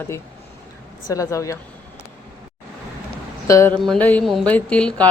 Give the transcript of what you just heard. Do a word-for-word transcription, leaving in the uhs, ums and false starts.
चला जाऊया. तर मंडळी, मुंबईतील काळ.